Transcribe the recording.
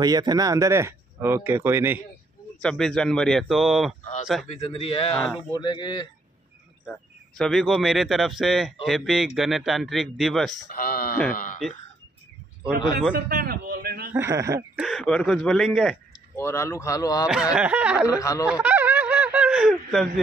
भैया थे ना, अंदर है। ओके, कोई नहीं। 26 जनवरी है तो 26 जनवरी है। हाँ। आलू बोलेंगे। सभी को मेरे तरफ से हैप्पी गणतांत्रिक दिवस। हाँ। और कुछ बोल और कुछ बोलेंगे? और आलू खा लो आप, खा लो। सब्जी।